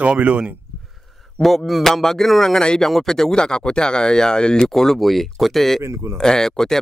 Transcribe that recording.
Bango biloko nini? Bon, bagraine wana ngai nayebi yango pete eutaka côté ya likolo boye, côté.